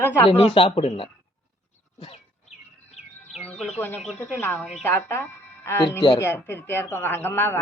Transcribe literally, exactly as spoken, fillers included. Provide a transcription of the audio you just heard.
இல்லை, நீ சாப்பிடுன்ன. உங்களுக்கு கொஞ்சம் கொடுத்துட்டு நான் கொஞ்சம் சாப்பிட்டா திருப்தியா நிம்மதியாக திருப்தியாக இருக்கும். வாங்கம்மா.